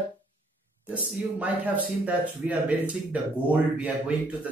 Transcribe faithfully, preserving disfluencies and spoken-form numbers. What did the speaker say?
This you might have seen that we are melting the gold, we are going to the